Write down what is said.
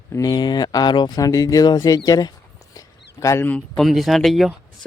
અને આ રોપ છાંટી દીધો છે અત્યારે. કાલ પમદી છાંટી ગયો.